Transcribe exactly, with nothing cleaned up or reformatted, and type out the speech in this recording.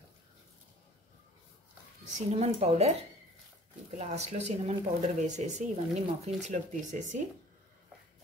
Cinnamon powder, లాస్ట్లో cinnamon powder వేసేసి ఇవన్నీ మఫిన్స్లోకి తీసేసి.